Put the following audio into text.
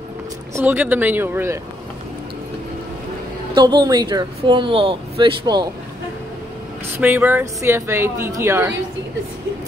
So look at the menu over there. Double major, formal, fishbowl, Smaber, CFA, DTR. Can you see this?